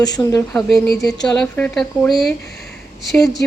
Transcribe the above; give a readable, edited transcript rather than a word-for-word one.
সুন্দরভাবে নিজের চলাফেরাটা করে সে।